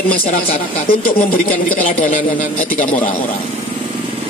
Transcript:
Masyarakat untuk memberikan keteladanan etika moral.